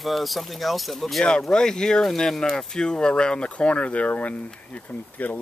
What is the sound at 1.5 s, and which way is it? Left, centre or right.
Speech, centre.